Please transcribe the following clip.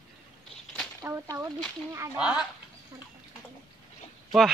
Tahu-tahu di sini ada. Wah.